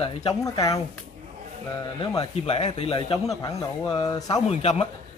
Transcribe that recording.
Lệ trống nó cao, là nếu mà chim lẻ tỷ lệ trống nó khoảng độ 60% á.